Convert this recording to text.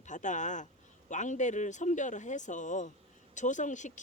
받아 왕대를 선별해서 조성시키.